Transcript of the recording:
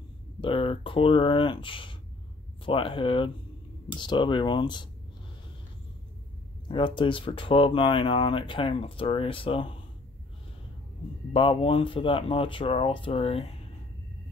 They're 1/4 inch flathead, stubby ones. I got these for $12.99. It came with three, so buy one for that much or all three.